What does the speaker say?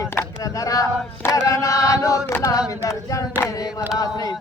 चक्रधरा, शरण आलो तुला मी, दर्शन दे रे मला. श्री.